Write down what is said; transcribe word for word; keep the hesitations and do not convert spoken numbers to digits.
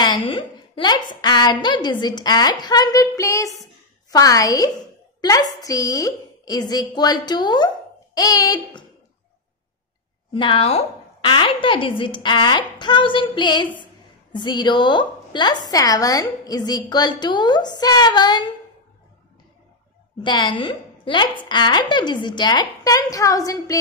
Then let's add the digit at hundred place. five plus three is equal to eight. Now add the digit at thousand place. zero plus seven is equal to seven. Then let's add the digit at ten thousand place.